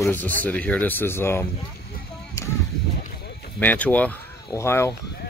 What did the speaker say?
What is this city here? This is Mantua, Ohio.